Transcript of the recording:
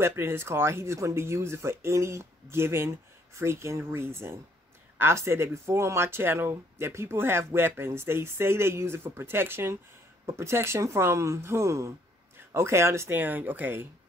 Weapon in his car. He just wanted to use it for any given freaking reason. I've said that before on my channel, that people have weapons. They say they use it for protection, but protection from whom? Okay, I understand. Okay.